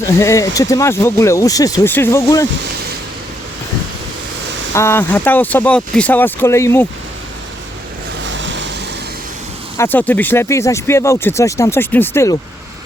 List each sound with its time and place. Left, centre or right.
0.2 s speech: centre
4.7 s speech: centre
8.2 s vehicle: right
9.7 s speech: centre